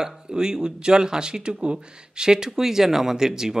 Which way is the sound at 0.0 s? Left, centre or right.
Centre.